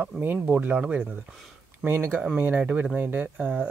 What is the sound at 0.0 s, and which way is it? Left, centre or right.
Speech, right.